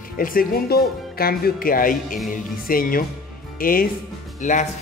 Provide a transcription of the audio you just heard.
El segundo cambio que hay en el diseño es las